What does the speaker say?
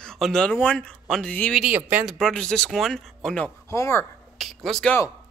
Another one on the DVD of Band of Brothers Disc 1? Oh no, Homer, let's go.